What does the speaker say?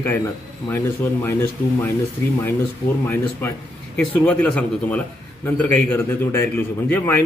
काय येणार? -1, -2, -3, -4, -5. हे सुरुवातीला सांगतो तुम्हाला, नंतर काही करत नाही, तुम्ही डायरेक्ट लिहू शकता. म्हणजे.